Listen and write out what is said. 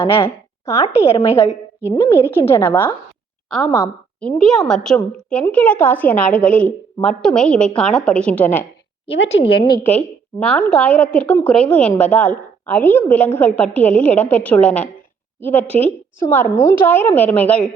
காட்டு எருமைகள் இன்னும் இருக்கின்றனவா? ஆமாம், இந்தியா மற்றும் தென்கிழக்காசிய நாடுகளில் மட்டுமே இவை காணப்படுகின்றன. இவற்றின் எண்ணிக்கை 4000த்திற்கும் குறைவு என்பதால் அழியும் விலங்குகள் பட்டியலில் இடம்பெற்றுள்ளன. இவற்றில் சுமார் 3000 எருமைகள்.